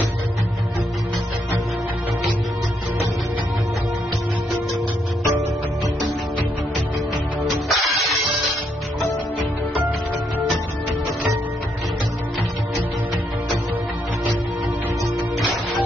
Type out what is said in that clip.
(no speech)